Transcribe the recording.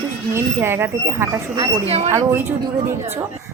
Main জায়গা থেকে হাঁটা শুরু করিনি। আর ওই যে দূরে দেখছো।